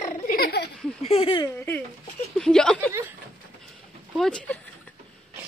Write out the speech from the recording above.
Ya. Bocah.